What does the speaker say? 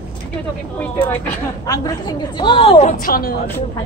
비교적인 포인트랄까. 안 그렇게 생겼지만 그렇지 않은.